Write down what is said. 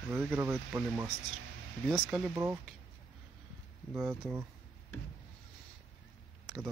Выигрывает Полимастер. Без калибровки до этого. Когда